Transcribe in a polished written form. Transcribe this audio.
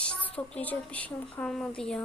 Stoklayacak bir şeyim kalmadı ya.